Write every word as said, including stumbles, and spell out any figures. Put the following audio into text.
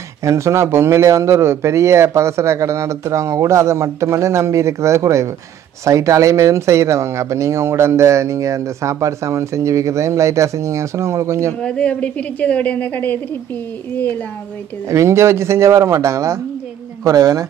என்ன சொன்னால் இப்போ உண்மையிலேயே வந்து ஒரு பெரிய பலசர கடை நடத்துகிறவங்க கூட அதை மட்டுமே நம்பி இருக்கிறது குறைவு. சைட்டாலேயும் எதுவும் செய்கிறவங்க. அப்போ நீங்கள் உங்களோட அந்த நீங்கள் அந்த சாப்பாடு சாமான் செஞ்சு விற்கிறதையும் லைட்டாக செஞ்சீங்கன்னு சொன்னால் உங்களுக்கு கொஞ்சம் அது அப்படி பிரித்ததோட அந்த கடையை திருப்பி இதெல்லாம் போயிட்டு இங்கே வச்சு செஞ்சால் வர மாட்டாங்களா? குறைவேண்ணே.